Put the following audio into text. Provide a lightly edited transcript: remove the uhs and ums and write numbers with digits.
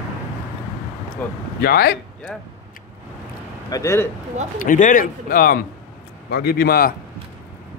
Well, you all right? Yeah. I did it. You're welcome. You did it. I'll give you my.